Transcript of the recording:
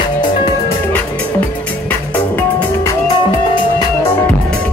(no speech)